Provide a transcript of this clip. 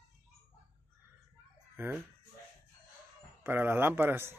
Para las lámparas.